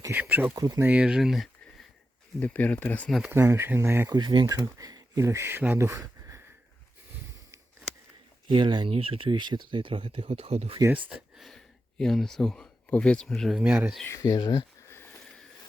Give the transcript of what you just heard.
Jakieś przeokrutne jeżyny. I dopiero teraz natknąłem się na jakąś większą ilość śladów jeleni. Rzeczywiście tutaj trochę tych odchodów jest. I one są, powiedzmy, że w miarę świeże.